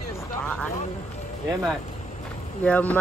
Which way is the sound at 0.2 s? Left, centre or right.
Centre.